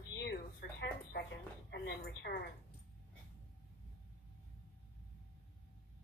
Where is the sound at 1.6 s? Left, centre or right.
Left.